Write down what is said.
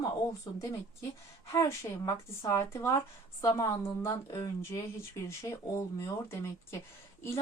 Ama olsun, demek ki her şeyin vakti saati var. Zamanından önce hiçbir şey olmuyor demek ki.